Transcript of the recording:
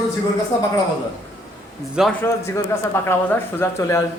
ঝিকরগাছা বাঁকড়া বাজার, যশোর ঝিকরগাছা বাঁকড়া বাজার সোজা চলে।